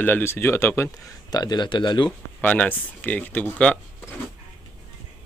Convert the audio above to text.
Terlalu sejuk ataupun tak adalah terlalu panas. Okey, kita buka.